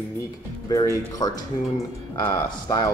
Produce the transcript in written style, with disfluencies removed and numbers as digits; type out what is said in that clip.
Unique, very cartoon style.